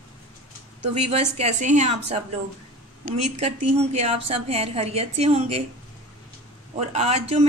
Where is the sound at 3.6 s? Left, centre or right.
Centre.